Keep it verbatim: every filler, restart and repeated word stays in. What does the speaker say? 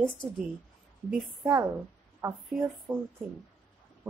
Yesterday befell a fearful thing.